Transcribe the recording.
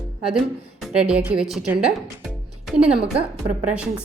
അതും റെഡിയാക്കി വെച്ചിട്ടുണ്ട്. ഇനി നമുക്ക് പ്രിപ്പറേഷൻസ്.